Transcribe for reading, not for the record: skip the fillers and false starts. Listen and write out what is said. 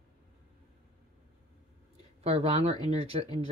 For a wrong or injury.